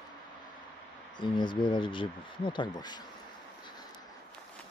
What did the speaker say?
I nie zbierać grzybów. No tak właśnie.